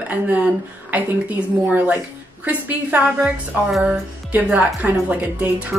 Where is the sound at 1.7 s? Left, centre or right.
Right.